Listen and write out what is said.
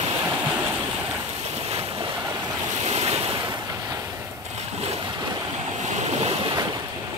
(no speech)